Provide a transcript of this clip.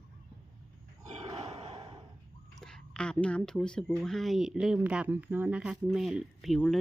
อาบน้ำถูสบู่ให้เริ่มดำเนาะนะคะคุณแม่ผิวเ